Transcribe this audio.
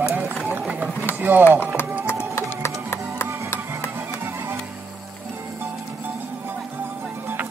Para el siguiente ejercicio.